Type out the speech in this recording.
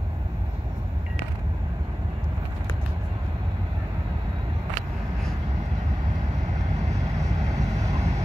(no speech)